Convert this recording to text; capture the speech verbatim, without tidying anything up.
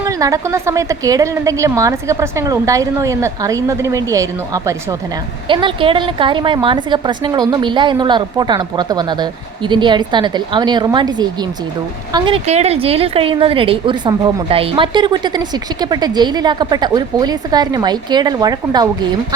നടക്കുന്ന സമയത്ത് കേഡലിന് എന്തെങ്കിലും മാനസിക പ്രശ്നങ്ങൾ ഉണ്ടായിരുന്നോ എന്ന് അറിയുന്നതിന് വേണ്ടിയായിരുന്നു ആ പരിശോധന. എന്നാൽ കേഡലിന് കാര്യമായ മാനസിക പ്രശ്നങ്ങളൊന്നുമില്ല എന്നുള്ള റിപ്പോർട്ടാണ് പുറത്തു വന്നത്. ഇതിന്റെ അടിസ്ഥാനത്തിൽ അവനെ റിമാൻഡ് ചെയ്യുകയും ചെയ്തു. അങ്ങനെ കേഡൽ ജയിലിൽ കഴിയുന്നതിനിടെ ഒരു സംഭവമുണ്ടായി. മറ്റൊരു കുറ്റത്തിന് ശിക്ഷിക്കപ്പെട്ട് ജയിലിലാക്കപ്പെട്ട ഒരു പോലീസുകാരനുമായി കേഡൽ വഴക്കുണ്ടാവുകയും.